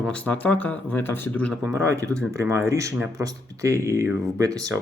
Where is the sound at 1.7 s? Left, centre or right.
Centre.